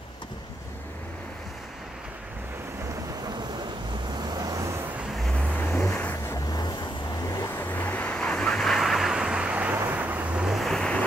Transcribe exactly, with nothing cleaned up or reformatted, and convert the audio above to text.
(no speech)